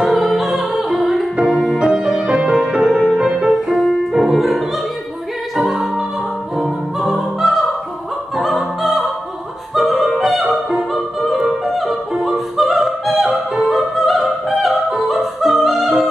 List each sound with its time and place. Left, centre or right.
0.0 s music: centre
8.4 s opera: centre
9.8 s music: centre